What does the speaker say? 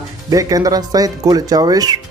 બે કેન્દ્ર સહિત કુલ 24.